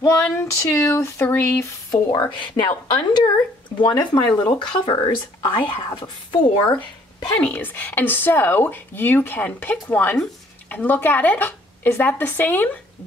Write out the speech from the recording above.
1, 2, 3, 4. Now under one of my little covers, I have 4 pennies. And so you can pick one and look at it. Is that the same?